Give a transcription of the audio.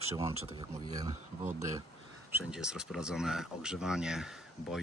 Przyłączę, tak jak mówiłem, wody. Wszędzie jest rozprowadzone ogrzewanie,